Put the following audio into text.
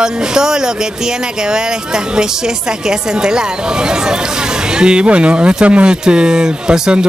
Con todo lo que tiene que ver estas bellezas que hacen telar. Y bueno, acá estamos pasando.